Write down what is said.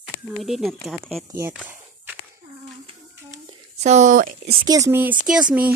No, I did not cut it yet. So, excuse me, excuse me.